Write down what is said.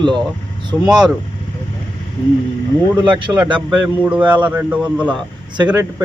సుమారు 3,73,200 సిగరెట్.